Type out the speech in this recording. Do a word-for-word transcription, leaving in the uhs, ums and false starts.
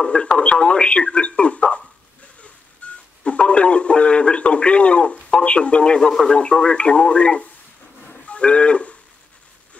Wystarczalności Chrystusa. I po tym wystąpieniu podszedł do niego pewien człowiek i mówi: